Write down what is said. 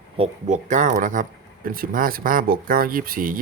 6บวก9นะครับ เป็น 15 15บวก9 24